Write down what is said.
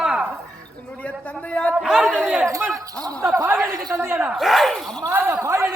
உன்னுடைய தந்தையார் யாரு தந்தையார்? இவன். இந்த பாவியனுக்கு தந்தையாரா? அம்மா, இந்த பாவியனுக்கு.